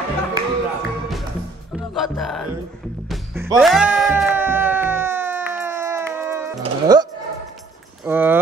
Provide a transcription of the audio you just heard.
Gatal.